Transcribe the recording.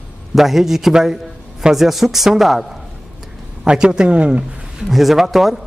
Da rede que vai fazer a sucção da água. Aqui eu tenho um reservatório.